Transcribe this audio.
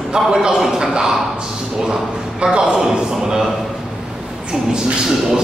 它不会告诉你掺杂值是多少，它告诉你是什么呢？阻值是多少。